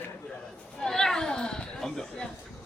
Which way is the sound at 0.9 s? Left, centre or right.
Centre.